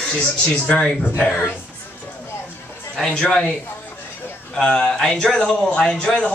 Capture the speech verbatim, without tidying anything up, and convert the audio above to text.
She's she's very prepared. I enjoy uh, I enjoy the whole I enjoy the whole.